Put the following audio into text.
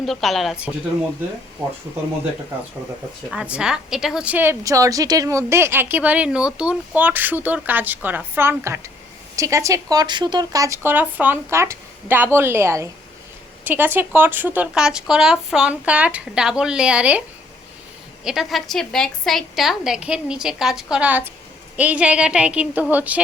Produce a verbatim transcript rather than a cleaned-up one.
সুন্দর কালার আছে। যেটার মধ্যে কট সুতার মধ্যে একটা কাজ করা দেখাচ্ছি আপনাকে। আচ্ছা, এটা হচ্ছে জর্জেটের মধ্যে একেবারে নতুন কট সুতোর কাজ করা ফ্রন্ট কাট, ঠিক আছে? কট সুতোর কাজ করা ফ্রন্ট কাট ডাবল লেয়ারে, ঠিক আছে? কট সুতোর কাজ করা ফ্রন্ট কাট ডাবল লেয়ারে। এটা থাকছে ব্যাক সাইডটা, দেখেন নিচে কাজ করা আছে। এই জায়গাটায় কিন্তু হচ্ছে।